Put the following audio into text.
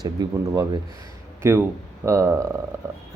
বিভিন্নভাবে কেউ।